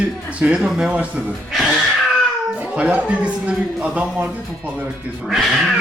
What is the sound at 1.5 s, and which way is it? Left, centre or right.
Music, centre.